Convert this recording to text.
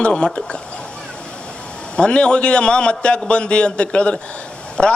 ಮಠಕ್ಕೆ. ಮೊನ್ನೆ ಹೋಗಿದೆಮ್ಮ, ಮತ್ತ್ಯಾಕೆ ಬಂದಿ ಅಂತ ಕೇಳಿದ್ರೆ.